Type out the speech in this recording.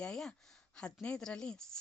ಅಧ್ಯಾಯ 15ರಲ್ಲಿ.